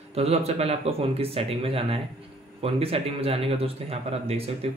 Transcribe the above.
तो सबसे पहले आपको फ़ोन की सेटिंग में जाना है। फ़ोन की सेटिंग में जाने का दोस्तों यहाँ पर आप देख सकते हो।